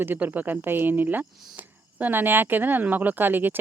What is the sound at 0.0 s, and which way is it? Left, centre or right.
Speech, right.